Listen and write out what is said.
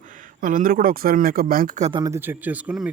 వాళ్ళందరూ కూడా ఒకసారి మీ యొక్క బ్యాంక్ ఖాతా అనేది చెక్ చేసుకుని.